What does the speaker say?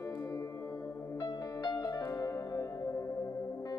(no speech)